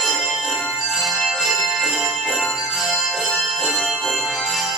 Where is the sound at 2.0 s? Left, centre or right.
Centre.